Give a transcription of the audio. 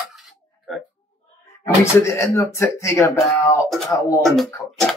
Okay. And we said it ended up taking about how long to cook?